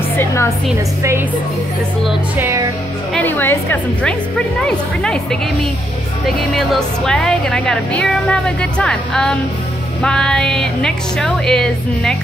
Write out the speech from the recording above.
Sitting on Cena's face, this little chair. Anyway, it's got some drinks. Pretty nice, pretty nice. They gave me a little swag and I got a beer. I'm having a good time. My next show is next